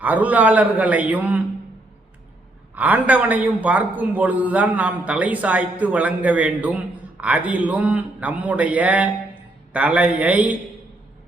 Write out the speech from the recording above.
அருளாளர்களையும் ஆண்டவனையும் பார்க்கும் பொழுதுதான் நாம் தலை சாய்த்து வணங்க வேண்டும். அதிலும் நம்முடைய தலையை.